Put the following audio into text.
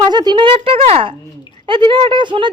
আচ্ছা, 3000 টাকা? এই 3000 টাকা সোনার।